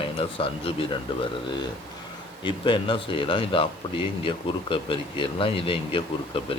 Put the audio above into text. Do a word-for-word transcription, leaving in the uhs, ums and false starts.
Minus அஞ்சு by ரெண்டு வருது. இப்போ என்ன செய்யலாம்? இதை அப்படியே இங்கே குறுக்க பெருக்கிடலாம், இதை இங்கே குறுக்க பெருக்கி.